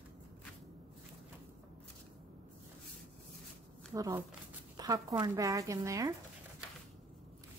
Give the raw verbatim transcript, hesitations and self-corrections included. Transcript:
Little popcorn bag in there.